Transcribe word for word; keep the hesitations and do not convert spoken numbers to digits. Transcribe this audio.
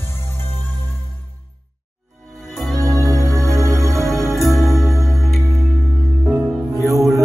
Nhiều.